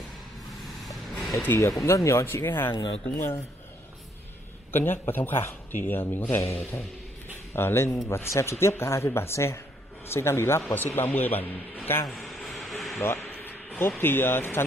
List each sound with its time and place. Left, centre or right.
1.5 s speech: left
1.9 s speech: left
2.3 s speech: left
4.7 s speech: left
7.5 s speech: left
10.7 s a man's voice: left
12.1 s a sound: centre
13.3 s speech: left